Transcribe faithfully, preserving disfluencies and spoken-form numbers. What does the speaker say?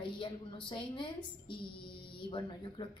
Ahí algunos seinens y bueno, yo creo que